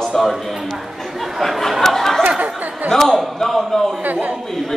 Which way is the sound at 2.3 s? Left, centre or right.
Right.